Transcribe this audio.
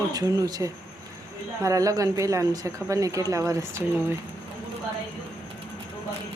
જૂનું છે, મારા લગ્ન પહેલાંનું છે, ખબર નહીં કેટલા વર્ષ જૂનું હોય.